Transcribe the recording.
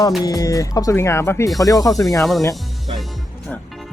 มีครอบ swing arm ป่ะพี่เขาเรียกว่าครอบ swing arm ป่ะตรงเนี้ย ใช่ อ่ะ